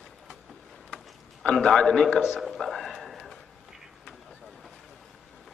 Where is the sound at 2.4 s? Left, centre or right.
Centre.